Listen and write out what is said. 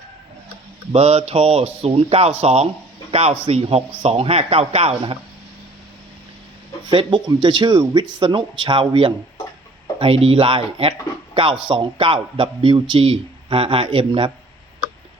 เบอร์โทร 092 946 2599 นะครับ Facebook ผมจะชื่อวิษณุชาวเวียง ID Line @929WGRRM นะครับ